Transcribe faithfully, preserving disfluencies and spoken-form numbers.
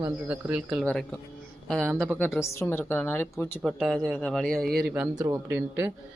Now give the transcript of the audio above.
வந்து இந்த கிரில்கள் வரைக்கும். அது அந்த பக்கம் ரெஸ்ட் ரூம் இருக்கிறதுனால பூச்சி பட்டா அது வழியாக ஏறி வந்துடும் அப்படின்ட்டு.